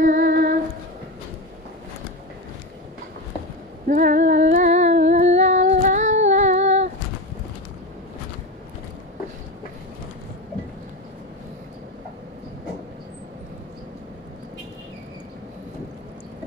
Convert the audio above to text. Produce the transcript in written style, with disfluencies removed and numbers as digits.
La la la la la la la.